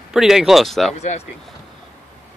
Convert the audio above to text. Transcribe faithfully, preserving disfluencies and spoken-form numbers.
Pretty dang close, though. I was asking.